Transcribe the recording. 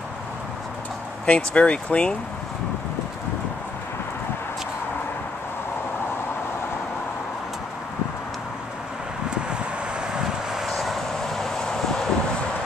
Paint's very clean.